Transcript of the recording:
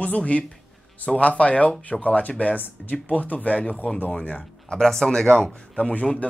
Uso hip. Sou o Rafael Chocolate Bass, de Porto Velho, Rondônia. Abração, negão. Tamo junto. Deus.